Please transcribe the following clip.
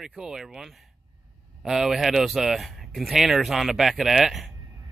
Pretty cool, everyone. We had those containers on the back of that.